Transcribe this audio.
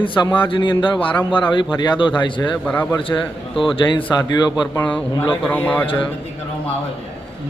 સમાજની અંદર વારંવાર આવી ફરિયાદો થાય છે, બરાબર છે? તો જૈન સાધ્વીઓ પર પણ હુમલો કરવામાં આવે છે. કરવામાં આવે છે.